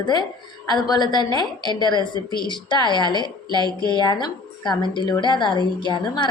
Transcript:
അതുപോലെ തന്നെ എന്റെ റെസിപ്പി ഇഷ്ടമായാൽ ലൈക്ക് ചെയ്യാനും കമൻറ്റിലൂടെ അത് അറിയിക്കാനും.